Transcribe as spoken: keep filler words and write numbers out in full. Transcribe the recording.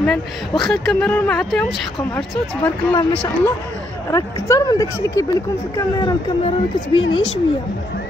واخا الكاميرا ما عطيهمش حقهم، عرفتوا تبارك الله ما شاء الله، راه أكثر من داكشي اللي كيبان لكم في الكاميرا. الكاميرا راه كتبين غير شوية.